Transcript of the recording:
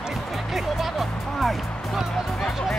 Ai.